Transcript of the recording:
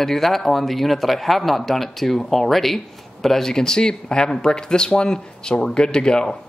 To do that on the unit that I have not done it to already, but as you can see, I haven't bricked this one, so we're good to go.